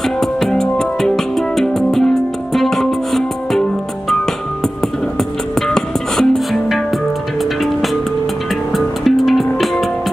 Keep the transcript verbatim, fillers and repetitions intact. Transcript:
(no speech)